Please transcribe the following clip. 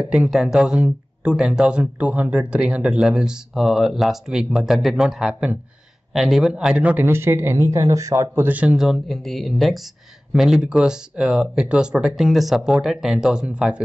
Expecting 10,000 to 10,200, 300 levels last week, but that did not happen. And even I did not initiate any kind of short positions on in the index, mainly because it was protecting the support at 10,550.